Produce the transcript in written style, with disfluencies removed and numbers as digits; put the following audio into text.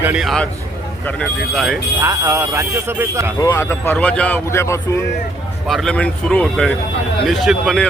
ठिकाणी आज करण्यात येत आहे. राज्यसभेचा हो, आता परवाच्या उद्यापासून पार्लमेंट सुरू होत आहे. निश्चितपणे.